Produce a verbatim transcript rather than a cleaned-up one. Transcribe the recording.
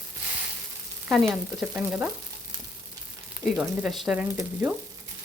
కానీ అంత చెప్పాను కదా. ఇగోండి రెస్టారెంట్ వ్యూ.